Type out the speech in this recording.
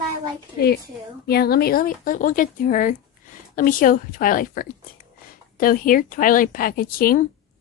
I like her too. Yeah, we'll get to her. Let me show Twilight first. So here's Twilight packaging.